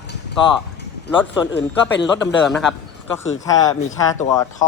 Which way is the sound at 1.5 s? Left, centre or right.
Left.